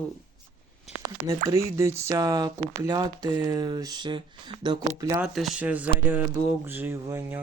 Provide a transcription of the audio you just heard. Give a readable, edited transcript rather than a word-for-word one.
Не прийдеться купляти ще, докупляти ще блок живлення.